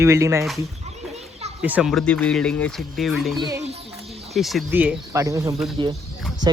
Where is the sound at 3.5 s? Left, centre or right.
Centre.